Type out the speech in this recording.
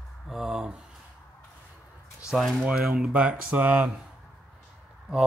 Same way on the back side.